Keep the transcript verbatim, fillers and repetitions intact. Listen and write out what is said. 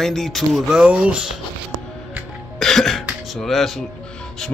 Ninety, two of those. So that's